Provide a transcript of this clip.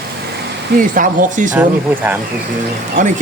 นี่3640 มีผู้ถามซื่อ เอานี่